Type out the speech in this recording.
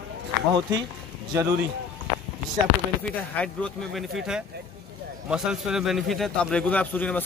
बहुत ही ज़रूरी है। इससे आपको बेनिफिट है, हाइट ग्रोथ में बेनिफिट है, मसल्स में बेनिफिट है। तो आप रेगुलर आप सूर्य नमस्कार।